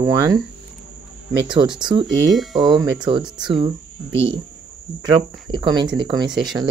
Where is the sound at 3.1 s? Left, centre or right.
Centre.